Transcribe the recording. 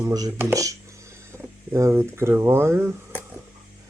Може, більше. Я відкриваю.